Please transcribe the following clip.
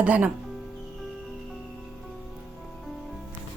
ధనం.